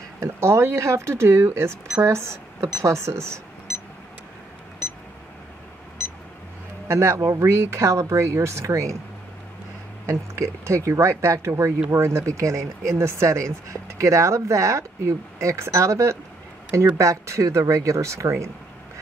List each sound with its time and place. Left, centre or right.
0.2 s speech: right
6.9 s a man's voice: right
10.0 s speech: right
12.3 s speech: right